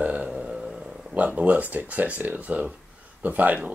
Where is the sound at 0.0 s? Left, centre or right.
Right.